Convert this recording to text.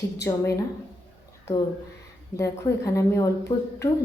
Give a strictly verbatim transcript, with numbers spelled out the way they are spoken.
ঠিক জমে না। তো দেখো, এখানে আমি অল্প একটু।